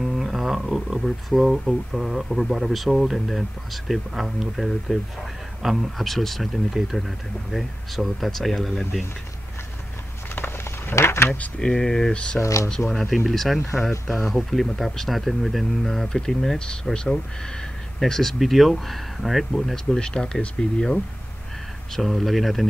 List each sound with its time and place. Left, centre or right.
0.0 s speech: centre
10.3 s a sound: left
11.6 s speech: centre
12.1 s speech: left
12.4 s speech: left
12.6 s speech: centre
18.4 s speech: centre
19.7 s speech: centre
21.9 s speech: centre